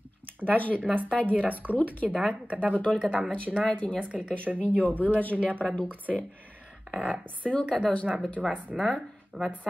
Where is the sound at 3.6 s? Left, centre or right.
Left.